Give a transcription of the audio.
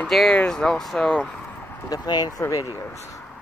There's also the plan for videos.